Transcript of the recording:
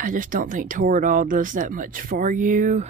I just don't think Toradol does that much for you.